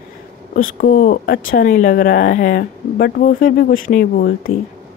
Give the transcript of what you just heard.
उसको अच्छा नहीं लग रहा है, बट वो फिर भी कुछ नहीं बोलती।